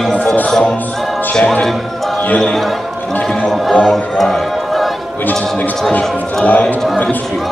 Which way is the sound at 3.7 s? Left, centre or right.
Centre.